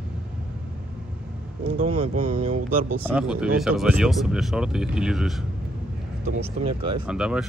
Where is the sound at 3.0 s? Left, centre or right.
Centre.